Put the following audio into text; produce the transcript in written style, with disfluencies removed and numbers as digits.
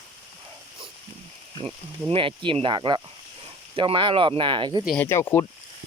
คุณแม่จิ้มดากแล้ว เจ้ามารอบหน้าคือสิให้เจ้าขุด